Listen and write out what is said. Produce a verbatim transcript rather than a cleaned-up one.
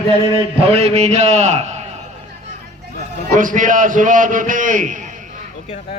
झालेले ढवळे मेजर. कुस्तीला सुरुवात होते. ओके ना काय?